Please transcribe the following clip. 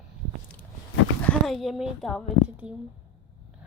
Yemeği davet edeyim.